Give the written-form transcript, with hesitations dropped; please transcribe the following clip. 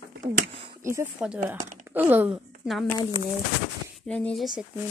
Ouf, il fait froid dehors. Oh, normal, il neige. Il a neigé cette nuit.